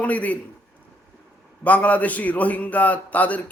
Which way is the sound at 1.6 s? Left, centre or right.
Left.